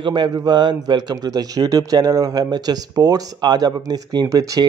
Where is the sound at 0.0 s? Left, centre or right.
Right.